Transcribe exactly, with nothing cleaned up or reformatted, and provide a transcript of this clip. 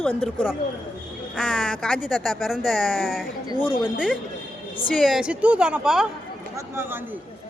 வந்திருக்கிறோம். காந்தி தாத்தா பிறந்த ஊர் வந்து சி சித்தூர் தானப்பா? மகாத்மா காந்தி.